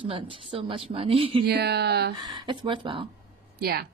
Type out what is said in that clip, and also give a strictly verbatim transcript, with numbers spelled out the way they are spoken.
So much money. Yeah. It's worthwhile. Yeah.